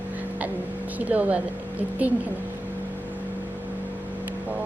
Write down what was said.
An thilo ga riting khaine.